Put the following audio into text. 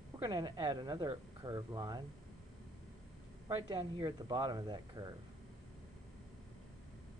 We're going to add another curved line right down here at the bottom of that curve.